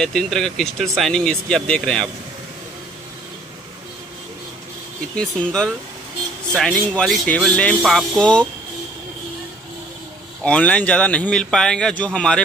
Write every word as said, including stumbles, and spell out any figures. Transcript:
बेहतरीन तरह का क्रिस्टल शाइनिंग इसकी आप देख रहे हैं। आप इतनी सुंदर शाइनिंग वाली टेबल लैंप आपको ऑनलाइन ज़्यादा नहीं मिल पाएगा, जो हमारे।